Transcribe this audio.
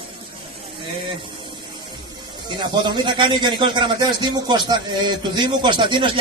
Την αποδομή θα κάνει ο Γενικός Γραμματέας του Δήμου Κωνσταντίνος.